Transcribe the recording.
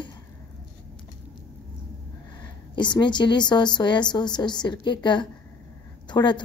इसमें chilli sauce, soya sauce और सिरके का थोड़ा।